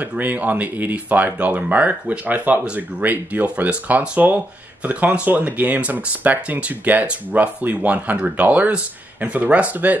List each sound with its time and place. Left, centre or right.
0.0 s speech: right